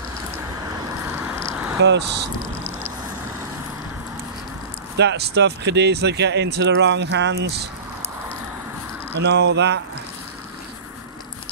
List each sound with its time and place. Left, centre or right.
1.1 s a sound: centre
1.8 s speech: right
4.9 s speech: right
9.2 s speech: right